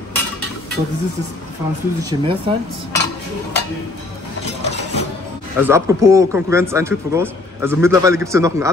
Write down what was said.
So, das ist das französische Meersalz. Also apropos Konkurrenz, ein Schritt voraus. Also mittlerweile gibt es ja noch einen